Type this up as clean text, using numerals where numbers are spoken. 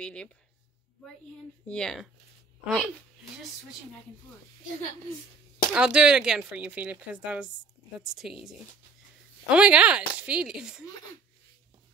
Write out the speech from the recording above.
Philip. Right hand. Yeah. Oh. He's just switching back and forth. I'll do it again for you, Philip, because that's too easy. Oh my gosh, Philip.